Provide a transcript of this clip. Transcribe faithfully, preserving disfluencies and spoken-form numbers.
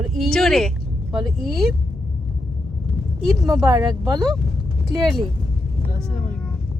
জোরে। বলো ঈদ, ঈদ মোবারক বলো ক্লিয়ারলি।